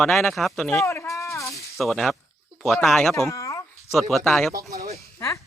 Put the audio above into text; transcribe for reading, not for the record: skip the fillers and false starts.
ได้นะครับตัวนี้ โสดค่ะ โสดนะครับ ผัวตายครับผม โสดผัวตายครับ บล็อกมาเลย ฮะ